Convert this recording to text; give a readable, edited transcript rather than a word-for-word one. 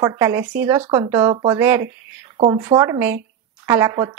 Fortalecidos con todo poder, conforme a la potencia.